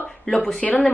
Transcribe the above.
Lo pusieron de